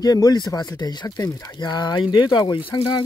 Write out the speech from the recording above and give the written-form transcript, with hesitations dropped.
이게 멀리서 봤을 때 이 삭대입니다. 야, 이 내도하고 이 상당한.